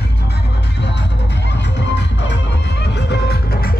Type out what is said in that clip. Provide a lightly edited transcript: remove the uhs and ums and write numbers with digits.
(no speech)